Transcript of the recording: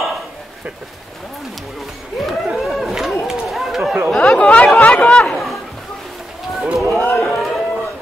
あ、怖い怖い怖い。